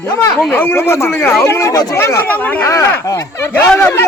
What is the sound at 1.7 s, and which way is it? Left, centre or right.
Speech, left.